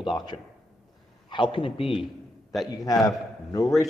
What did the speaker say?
Doctrine. How can it be that you can have no racial